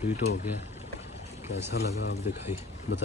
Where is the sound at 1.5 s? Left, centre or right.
Left.